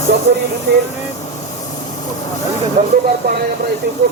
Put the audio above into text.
যখনই বুথের খন্দকার পাড়ায় আমরা এসে।